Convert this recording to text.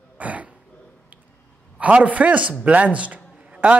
Her face blanched. And